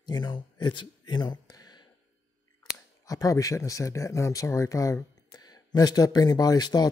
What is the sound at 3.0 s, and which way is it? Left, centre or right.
Speech, left.